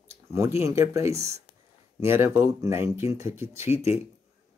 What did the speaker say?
Modi enterprise near about 1933-তে।